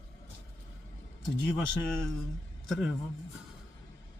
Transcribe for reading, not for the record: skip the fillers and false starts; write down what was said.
Тоді ваше.